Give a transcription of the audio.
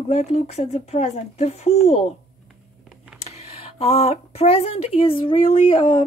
Let's look at the present. The Fool. Present is really